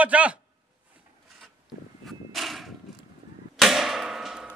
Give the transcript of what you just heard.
जा।